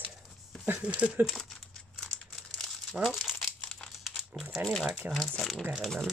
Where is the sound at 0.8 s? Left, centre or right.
Right.